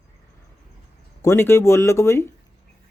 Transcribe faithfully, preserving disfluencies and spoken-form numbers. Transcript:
कोणी काही बोललं का बाई?